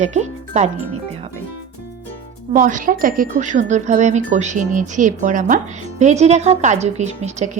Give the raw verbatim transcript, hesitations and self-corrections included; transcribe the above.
বানিয়ে নিতে হবে। মশলাটাকে খুব সুন্দরভাবে আমি কষিয়ে নিয়েছি। এরপর আমার ভেজে রাখা কাজু কিশমিশটাকে।